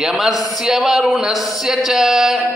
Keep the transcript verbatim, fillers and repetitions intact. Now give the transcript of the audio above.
யமஸ்ய வருணஸ்ய ச.